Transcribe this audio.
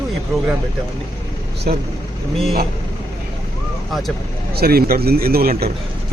ఈ ప్రోగ్రాం పెట్టామండి. సార్. మీ చెప్పండి. సార్, ఎందువల్ల అంటారు?